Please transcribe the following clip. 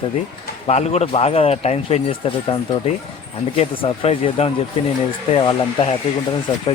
వాళ్ళు కూడా బాగా టైం స్పెండ్ చేస్తారు తనతోటి. అందుకే సర్ప్రైజ్ చేద్దామని చెప్పి నేను ఇస్తే వాళ్ళంతా హ్యాపీగా ఉంటారని సర్ప్రైజ్.